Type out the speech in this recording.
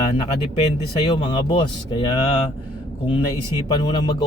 Nakadepende sa iyo, mga boss. Kaya kung naisipan mo na mag